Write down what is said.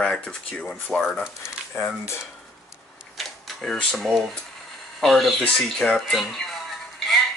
Interactive queue in Florida. And here's some old art of the Sea Captain.